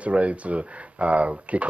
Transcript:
Ready to kick.